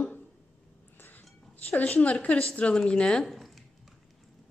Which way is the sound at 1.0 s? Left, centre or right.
Left.